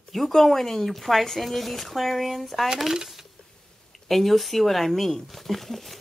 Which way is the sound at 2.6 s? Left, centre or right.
Centre.